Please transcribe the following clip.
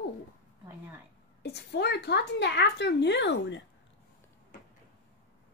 Why not? It's 4 o'clock in the afternoon.